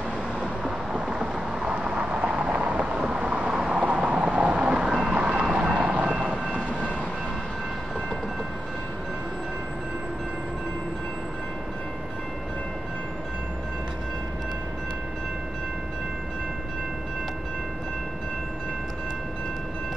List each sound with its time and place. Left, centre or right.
0.7 s vehicle: centre
6.0 s thunder: centre